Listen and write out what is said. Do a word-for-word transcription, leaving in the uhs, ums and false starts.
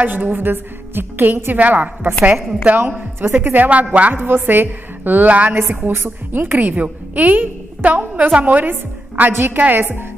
As dúvidas de quem estiver lá, tá certo? Então, se você quiser, eu aguardo você lá nesse curso incrível. E, então, meus amores, a dica é essa.